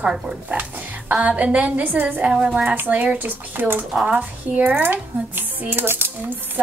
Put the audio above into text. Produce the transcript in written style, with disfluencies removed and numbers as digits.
Cardboard with that. And then this is our last layer. It just peels off here. Let's see what's inside.